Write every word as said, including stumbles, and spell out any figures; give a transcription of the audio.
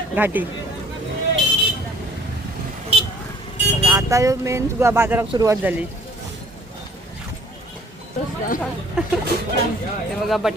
घाटी. चला, आता मेन बाजारात सुरुवात झाली. हे बघा.